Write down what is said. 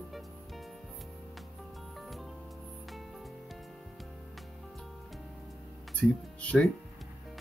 Teeth shape.